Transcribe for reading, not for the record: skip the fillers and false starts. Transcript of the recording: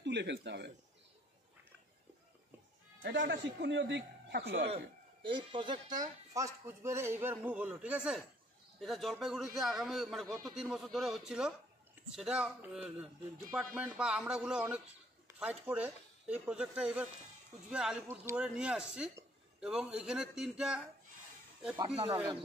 তুলে ফেলতে হবে। এটা একটা শিক্ষণীয় দিক থাকলো আর কি। এই প্রজেক্টটা ফার্স্ট কুচবিহারে এইবার মুভ হলো, ঠিক আছে? এটা জলপাইগুড়িতে আগামী মানে গত 3 বছর ধরে হচ্ছিল, সেটা ডিপার্টমেন্ট বা আমরাগুলো অনেক ফাইট করে এই প্রজেক্টটা এবার কুচবিহার আলিপুরদুয়ারে নিয়ে আসছি। এবং এখানে তিনটা